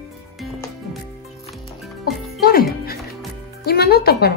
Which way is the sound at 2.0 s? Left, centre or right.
Left.